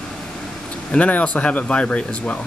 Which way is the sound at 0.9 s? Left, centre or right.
Left.